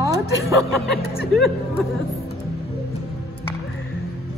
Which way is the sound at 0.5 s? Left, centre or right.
Centre.